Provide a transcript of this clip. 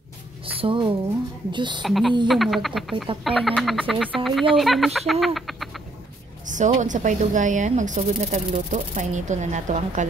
So, Diyos mio, murag tapay-tapay nga magsayaw-sayaw man siya. So, unsa pay dugayan, magsugod na tagluto, painito na nato ang.